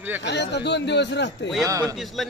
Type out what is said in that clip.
आता 2 दिवस राहते. 29 ला.